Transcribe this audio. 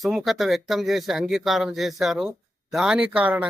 సుముఖత వ్యక్తం చేసి అంగీకారం చేశారు. దాని కారణంగా.